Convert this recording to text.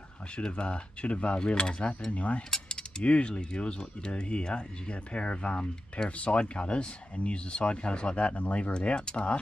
I should have realised that, but anyway. Usually, viewers, what you do here is you get a pair of side cutters and use the side cutters like that and lever it out. But